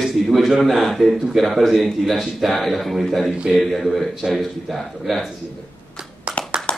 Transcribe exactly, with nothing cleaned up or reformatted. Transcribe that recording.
Queste due giornate, tu che rappresenti la città e la comunità di Imperia dove ci hai ospitato. Grazie, Sindaco.